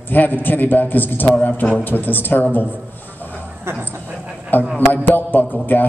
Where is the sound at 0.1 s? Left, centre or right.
Left.